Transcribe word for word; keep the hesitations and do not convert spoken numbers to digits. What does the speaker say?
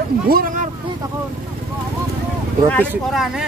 Mbuh ora ngerti takon. Berarti si Orane.